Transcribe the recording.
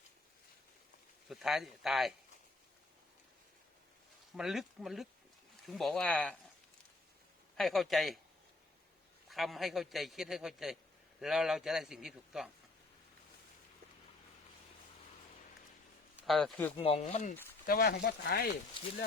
สุดท้ายตาย มันลึกมันลึก ถึงบอกว่าให้เข้าใจ ทำให้เข้าใจคิดให้เข้าใจ แล้วเราจะได้สิ่งที่ถูกต้อง ถ้าถือกมองมันแต่ว่าของพ่อตายคิดแล้ว